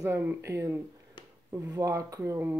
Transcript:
Them in vacuum.